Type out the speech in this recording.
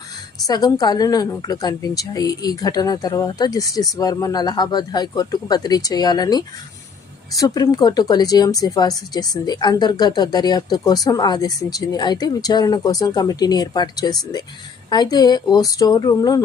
సగం కాలిన నోట్లు కనిపించాయి. ఈ ఘటన తర్వాత జస్టిస్ వర్మను అలహాబాద్ హైకోర్టుకు బదిలీ చేయాలని supreme court collegium సిఫార్సు చేసింది. అంతర్గత దర్యాప్తు కోసం ఆదేశించింది. అయితే విచారణ కోసం కమిటీని ఏర్పాటు చేసింది. అయితే ఓ స్టోర్ రూమ్లో